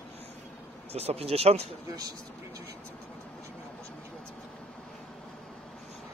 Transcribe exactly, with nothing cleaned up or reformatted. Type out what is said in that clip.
Ze sto pięćdziesiąt? czterdzieści, sto pięćdziesiąt centymetrów będzie miał, może być więcej.